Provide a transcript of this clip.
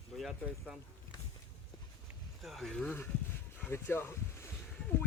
Бо я той сам. Витягую.